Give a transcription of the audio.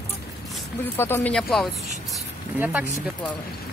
Будет потом меня плавать учить. Я так себе плаваю.